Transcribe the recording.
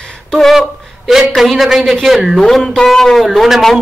तो एक कहीं ना कहीं देखिए लोन अमाउंट।